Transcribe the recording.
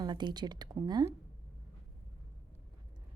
நல்லா தேய்ச்சி எடுத்துக்கோங்க.